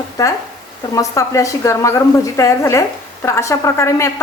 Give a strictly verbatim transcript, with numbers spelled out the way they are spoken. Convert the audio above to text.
शकताय. तर मस्त आपली अशी गरमागरम भजी तयार झाले. तर अशा प्रकारे मी आता.